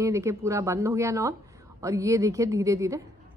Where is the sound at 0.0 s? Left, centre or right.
Centre.